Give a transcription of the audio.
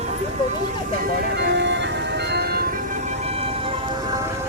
มันบ่มีนะแต่บ่นั่นนะ